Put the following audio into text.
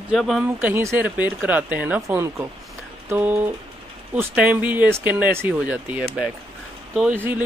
जब हम कहीं से रिपेयर कराते हैं ना फ़ोन को, तो उस टाइम भी ये स्किन ऐसी हो जाती है बैक। तो इसीलिए।